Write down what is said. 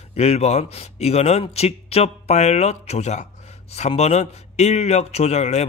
1번 이거는 직접 파일럿 조작, 3번은 인력 조작 레버.